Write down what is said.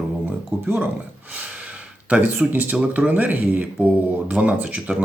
Купюрами та відсутність електроенергії по 12-14.